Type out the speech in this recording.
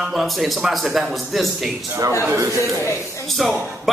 What I'm saying. Somebody said that was this case. That was this case. So, but.